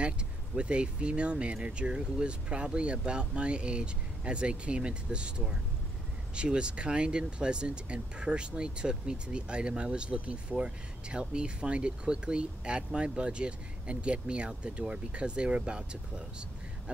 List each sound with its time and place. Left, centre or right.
0.6 s speech: right